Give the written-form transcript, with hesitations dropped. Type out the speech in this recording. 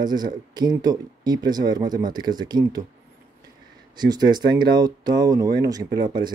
De quinto y Presaber Matemáticas de quinto. Si usted está en grado octavo o noveno, siempre le va a aparecer.